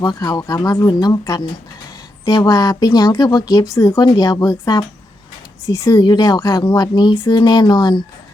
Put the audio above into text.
บ่เข้าก็มาลุ้นนำกัน แต่ว่าเป็นหยังคือบ่เก็บซื้อคนเดียวเบิกทรัพย์ สิซื้ออยู่แล้วค่ะ งวดนี้ซื้อแน่นอน